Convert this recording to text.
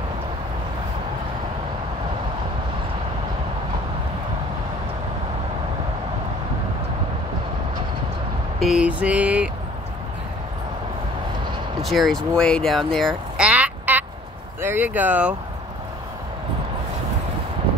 Easy. Jerry's way down there. Ah, ah. There you go.